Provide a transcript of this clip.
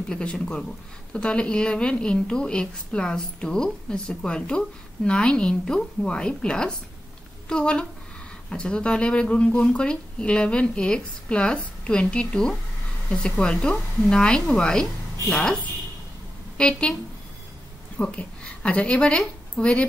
Multiplication করব। তো তাহলে 11 into x plus 2 is equal to 9 into y plus 2 হলো। আচ্ছা, তো তাহলে এবারে গুণ গুণ করি, 11 x plus 22 is equal to 9 y plus 18। Okay, আচ্ছা, এবারে।